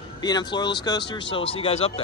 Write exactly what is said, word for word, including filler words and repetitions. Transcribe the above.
B and M Floorless Coaster, so we'll see you guys up there.